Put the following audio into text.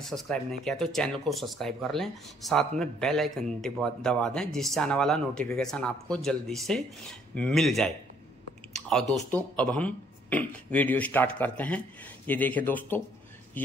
Subscribe नहीं किया तो चैनल को सब्सक्राइब कर लें, साथ में बेल आइकन दबा दें जिससे आने वाला नोटिफिकेशन आपको जल्दी से मिल जाए। और दोस्तों अब हम वीडियो स्टार्ट करते हैं। ये देखिए दोस्तों,